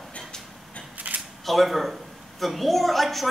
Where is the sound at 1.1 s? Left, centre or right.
Right.